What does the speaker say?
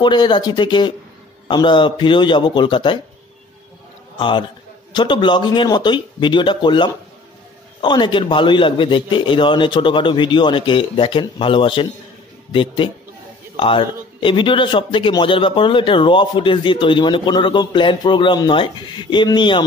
করে রাঁচি থেকে আমরা ফিরেও যাব কলকাতায়। আর ছোট ব্লগিংয়ের মতোই ভিডিওটা করলাম, অনেকের ভালোই লাগবে দেখতে। এই ধরনের ছোটোখাটো ভিডিও অনেকে দেখেন, ভালোবাসেন দেখতে। আর এই ভিডিওটা সব থেকে মজার ব্যাপার হলো এটা র ফুটেজ দিয়ে তৈরি, মানে কোনো রকম প্ল্যান প্রোগ্রাম নয়, এমনি।